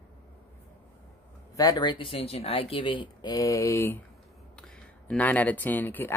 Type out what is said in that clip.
If I had to rate this engine, I give it a 9 out of 10.